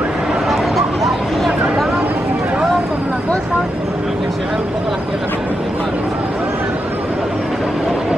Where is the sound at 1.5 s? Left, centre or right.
Centre.